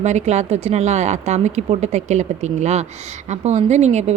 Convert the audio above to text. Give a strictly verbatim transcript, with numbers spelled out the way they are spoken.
மாதிரி கிளாத் வச்சு நல்லா அமுக்கி போட்டு தைக்கலை பார்த்தீங்களா? அப்போ வந்து நீங்கள் இப்போ.